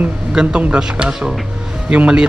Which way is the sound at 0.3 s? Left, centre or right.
Centre.